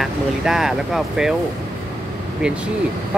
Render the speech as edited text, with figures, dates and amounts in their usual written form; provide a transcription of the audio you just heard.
เมอริด้าแล้วก็เฟล เบียนชี่